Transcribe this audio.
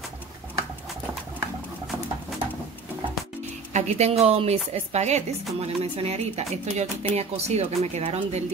Aquí tengo mis espaguetis, como les mencioné ahorita. Esto yo tenía cocido que me quedaron del